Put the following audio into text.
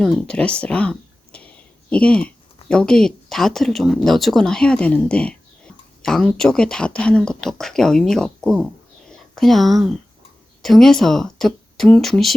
드레스라 이게 여기 다트를 좀 넣어주거나 해야 되는데 양쪽에 다트 하는 것도 크게 의미가 없고 그냥 등에서 등 중심.